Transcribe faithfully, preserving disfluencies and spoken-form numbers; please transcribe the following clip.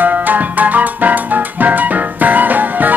(no speech)